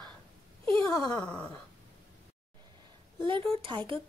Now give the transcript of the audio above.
Yeah. Little Tiger.